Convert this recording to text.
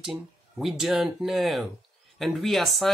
We don't know. And we are